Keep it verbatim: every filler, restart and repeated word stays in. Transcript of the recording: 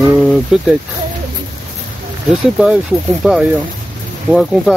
Euh, peut-être. Je sais pas, il faut comparer. Hein. On va comparer.